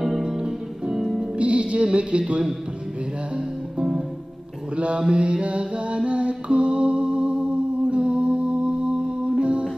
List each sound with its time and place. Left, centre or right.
0.0 s music: centre
1.4 s music: right
4.7 s mantra: right